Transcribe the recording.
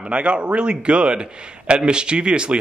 And I got really good at mischievously